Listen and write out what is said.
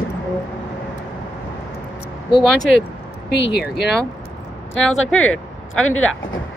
We want you to be here, you know? And I was like, period. I can do that.